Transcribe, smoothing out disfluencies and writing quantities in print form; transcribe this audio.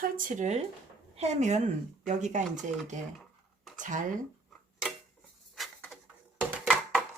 설치를 하면 여기가 이제 이게 잘.